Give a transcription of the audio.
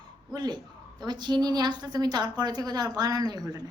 বুঝলে? তবে চিনি নিয়ে আসলে তুমি, তারপরে থেকে তো আর বানানোই হলো না।